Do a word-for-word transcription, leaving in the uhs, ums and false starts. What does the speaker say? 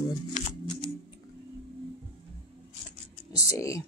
Let's see.